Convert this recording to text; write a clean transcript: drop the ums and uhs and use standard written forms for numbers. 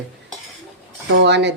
તો આને.